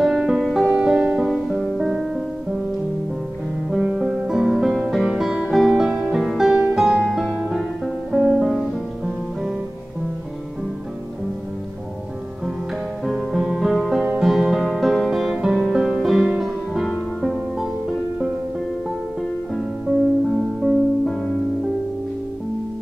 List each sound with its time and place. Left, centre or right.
0.0 s music: centre
0.7 s music: centre
1.2 s music: centre
3.8 s music: centre
13.0 s music: centre
20.2 s music: centre